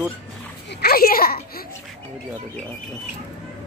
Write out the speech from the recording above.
Ayah. Oh, dia ada di atas.